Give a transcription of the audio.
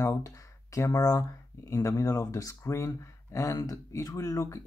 Out camera in the middle of the screen, and it will look